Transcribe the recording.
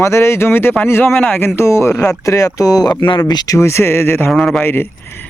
আমাদের এই জমিতে পানি জমে না, কিন্তু রাত্রে এত আপনার বৃষ্টি হয়েছে যে ধারণার বাইরে।